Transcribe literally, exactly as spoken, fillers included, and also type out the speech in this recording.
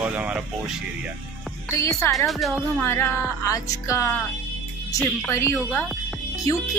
हमारा पोश एरिया। तो ये सारा व्लॉग हमारा आज का जिम पर ही होगा, क्योंकि।